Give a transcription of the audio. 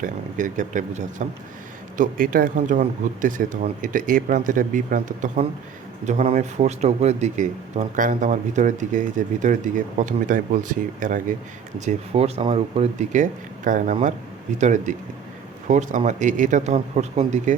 গ্যাপটাই বুঝাচ্ছিলাম। তো এটা এখন যখন ঘুরতেছে, তখন এটা এ প্রান্ত, এটা বি প্রান্ত, তখন যখন আমি ফোর্সটা উপরের দিকে, তখন কারেন্ট আমার ভিতরের দিকে, এই যে ভিতরের দিকে। প্রথমে তো আমি বলছি এর আগে যে ফোর্স আমার উপরের দিকে, কারেন্ট আমার ভিতরের দিকে। ফোর্স আমার এটা তখন ফোর্স কোন দিকে?